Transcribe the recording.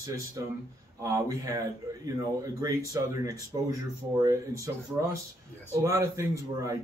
System. We had, you know, a great Southern exposure for it. And so for us, a lot of things were